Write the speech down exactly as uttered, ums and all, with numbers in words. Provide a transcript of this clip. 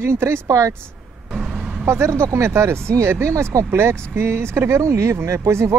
Em três partes. Fazer um documentário assim é bem mais complexo que escrever um livro, né? Pois envolve